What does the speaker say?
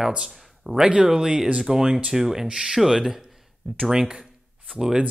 Regularly is going to and should drink fluids.